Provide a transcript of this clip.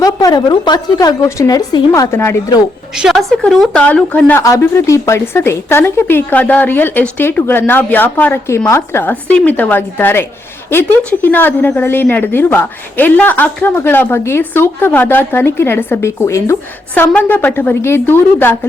ಶಿವಪ್ಪರವರು ಪತ್ರಿಕಾಗೋಷ್ಠಿ ನಡೆಸಿ ಮಾತನಾಡಿದರು. ಶಾಸಕರು ತಾಲೂಕನ್ನ ಅಭಿವೃದ್ಧಿಪಡಿಸದೆ ತನಗೆ ಬೇಕಾದ ರಿಯಲ್ ಎಸ್ಟೇಟುಗಳನ್ನ ವ್ಯಾಪಾರಕ್ಕೆ ಮಾತ್ರ ಸೀಮಿತವಾಗಿದ್ದಾರೆ. ಇತ್ತೀಚೆಗಿನ ದಿನಗಳಲ್ಲಿ ನಡೆದಿರುವ ಎಲ್ಲ ಅಕ್ರಮಗಳ ಬಗ್ಗೆ ಸೂಕ್ತವಾದ ತನಿಖೆ ನಡೆಸಬೇಕು ಎಂದು ಸಂಬಂಧಪಟ್ಟವರಿಗೆ ದೂರು ದಾಖಲಿಸಿ.